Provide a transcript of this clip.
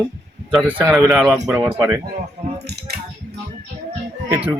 যাতে চ্যাংড়াগুলো আরও আগ বাড়াবার পারে। এটুকু।